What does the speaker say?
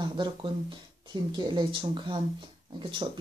Darakun thin kehlei chung khan an ka chuahpi.